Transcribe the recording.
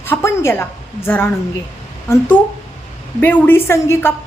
हा पण गेला जरा नंगे. आणि तू बेवडी संगी का?